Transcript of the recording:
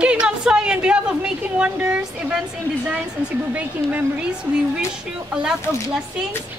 Okay, Ma'am Soy, on behalf of Making Wonders, Events and Designs, and Cebu Baking Memories, we wish you a lot of blessings.